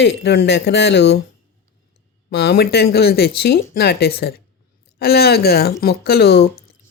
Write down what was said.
2 ఎకరాలు మామిడి టెంకలను తెచ్చి నాటేశారు. అలాగా మొక్కలు.